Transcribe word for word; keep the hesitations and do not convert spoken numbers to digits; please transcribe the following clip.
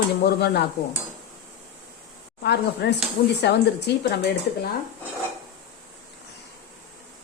கொஞ்சம் மொறுமொறுன்னு ஆக்குவோம். பாருங்கள் ஃப்ரெண்ட்ஸ், பூந்தி செவந்துருச்சு. இப்போ நம்ம எடுத்துக்கலாம்.